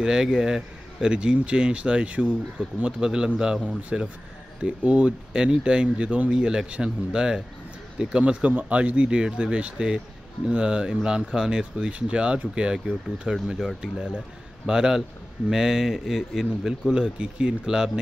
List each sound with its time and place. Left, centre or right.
0.0 s speech: centre
6.4 s speech: centre